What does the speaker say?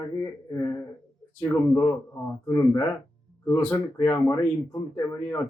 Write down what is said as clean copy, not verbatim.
지금도 드는데 그것은 그 양반의 인품 때문이었.